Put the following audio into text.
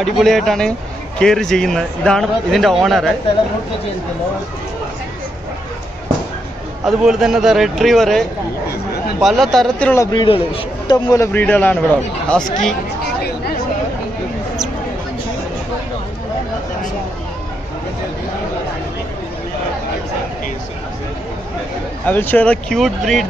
അടിപൊളിയായിട്ടാണ് care ചെയ്യുന്നത്. ഇതാണ് ഇതിന്റെ ഓണർ. അതുപോലെ തന്നെ റിട്രീവർ, പല തരത്തിലുള്ള ബ്രീഡുകൾ, ഇഷ്ടംപോലെ ബ്രീഡുകളാണ് ഇവിടെ. Husky, I will show the cute breed.